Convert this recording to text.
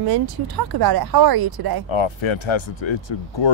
To talk about it. How are you today? Oh, fantastic. It's a gorgeous.